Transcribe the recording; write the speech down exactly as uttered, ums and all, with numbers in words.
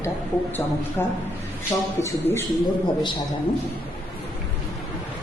এটা খুব চমৎকার, সব কিছু দিয়ে সুন্দরভাবে সাজানো।